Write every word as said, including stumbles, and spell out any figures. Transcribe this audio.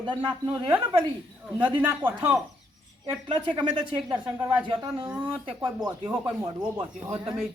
કેદારનાથનો રહ્યો ને પેલી નદીના કોઠો, એટલે છે કે અમે તો છેક દર્શન કરવા જ્યો તો ને તે કોઈ બોધ્યો હો, કોઈ મોડવો બોધ્યો હો, તમે.